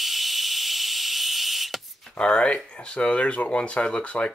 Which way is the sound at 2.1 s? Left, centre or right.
Centre.